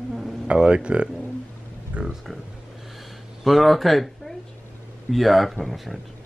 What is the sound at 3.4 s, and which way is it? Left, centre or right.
Speech, centre.